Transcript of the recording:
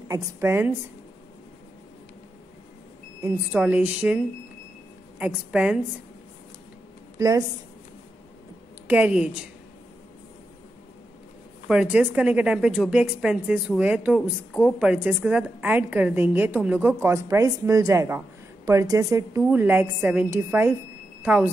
Expense, installation expense plus carriage. Purchase करने के time पे जो भी एक्सपेंसेस हुए तो उसको परचेस के साथ ऐड कर देंगे तो हम लोग को कॉस्ट प्राइस मिल जाएगा। परचेस है 2,75,000।